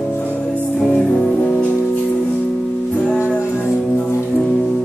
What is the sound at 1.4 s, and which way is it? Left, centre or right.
Music, left.